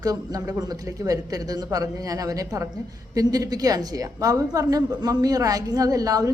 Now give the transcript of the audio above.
നമ്മുടെ കുടുംബത്തിലേക്ക് വരുത്തരുതെന്ന് പറഞ്ഞ് ഞാൻ അവനെ പറഞ്ഞ് പിന്തിരിപ്പിക്കുകയാണ് ചെയ്യുക. അപ്പോൾ അവൻ പറഞ്ഞ മമ്മി റാഗിങ് അതെല്ലാവരും.